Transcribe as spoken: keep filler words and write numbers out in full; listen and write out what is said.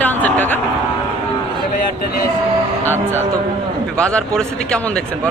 আনছেন কাকা? আচ্ছা, তো বাজার পরিস্থিতি কেমন দেখছেন?